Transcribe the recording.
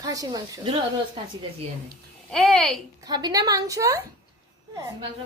খাসির মাংস। রোজ খাসি খাসি এনে। এই খাবি না মাংস? মাংস।